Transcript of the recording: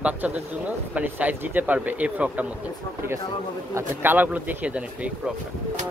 বাচ্চাদের জন্য মানে সাইজ দিতে পারবে এই ফ্রকটার মধ্যে, ঠিক আছে। আচ্ছা, কালারগুলো দেখিয়ে দেন একটু এই ফ্রকটা।